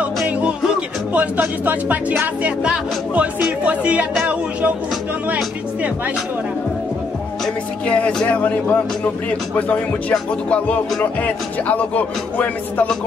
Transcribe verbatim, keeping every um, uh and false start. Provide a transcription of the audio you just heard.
Eu tenho o look, pois tô de sorte pra te acertar. Pois se fosse até o jogo, eu não é crítico, cê vai chorar. M C que é reserva, nem banco, não brinco, pois não rimo de acordo com a logo, não entro em diálogo. O M C tá louco.